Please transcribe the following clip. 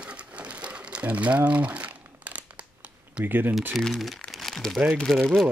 And now we get into the bag that I will